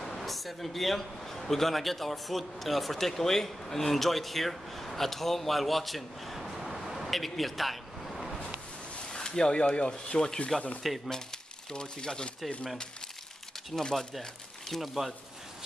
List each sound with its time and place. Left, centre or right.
0.0 s a man's voice: centre
9.1 s speech: centre
10.8 s speech: centre
11.7 s speech: centre
13.7 s speech: centre